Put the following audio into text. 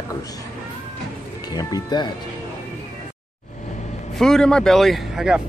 Can't beat that. Food in my belly. I got